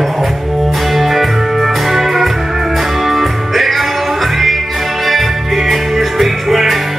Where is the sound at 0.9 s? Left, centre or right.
Centre.